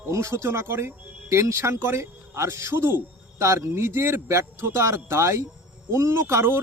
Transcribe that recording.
অনুশোচনা করে, টেনশন করে, আর শুধু তার নিজের ব্যর্থতার দায় অন্য কারোর।